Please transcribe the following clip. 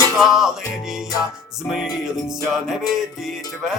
Калинія, змилися, не видить.